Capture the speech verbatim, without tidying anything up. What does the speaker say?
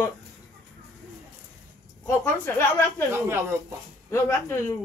Come, come say, we are working. We are working. We are working.